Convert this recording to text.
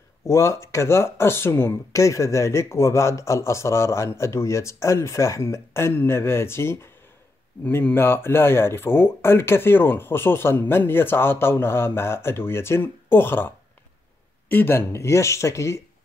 وكذا السموم. كيف ذلك؟ وبعض الأسرار عن أدوية الفحم النباتي مما لا يعرفه الكثيرون، خصوصا من يتعاطونها مع أدوية أخرى. إذن يشتكي.